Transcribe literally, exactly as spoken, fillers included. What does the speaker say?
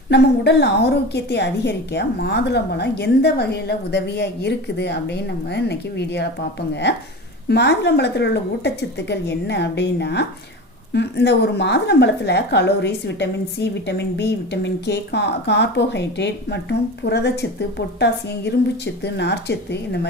நம்ம உடல் ஆரோக்கியத்தை அதிகரிக்க மாதுளம்பழம் எந்த வகையில் உதவியாக இருக்குது அப்படின்னு நம்ம இன்னைக்கு வீடியோவில் பார்ப்போங்க. மாதுளம்பழத்தில் உள்ள ஊட்டச்சத்துக்கள் என்ன அப்படின்னா, இந்த ஒரு மாதுளம்பழத்தில் calories, vitamin C, vitamin B, vitamin K, கா கார்போஹைட்ரேட் மற்றும் புரதச்சத்து, பொட்டாசியம், இரும்புச்சத்து, நார்ச்சத்து இந்த மாதிரி.